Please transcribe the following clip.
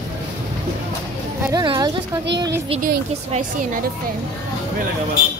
I don't know, I'll just continue this video in case if I see another fan.